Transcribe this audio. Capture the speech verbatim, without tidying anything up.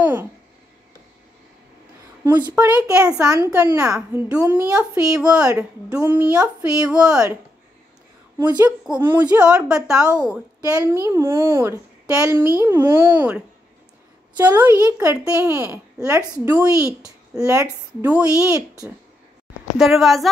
मुझ पर एक एहसान करना। Do me a favour. Do me a favour. मुझे मुझे और बताओ। Tell me more. Tell me more. चलो ये करते हैं। Let's do it. Let's do it. दरवाज़ा।